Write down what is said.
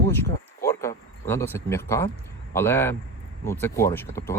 Булочка, корка, вона досить м'яка, але, ну, це корочка, тобто вона.